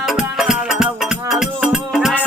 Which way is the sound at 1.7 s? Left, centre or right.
Centre.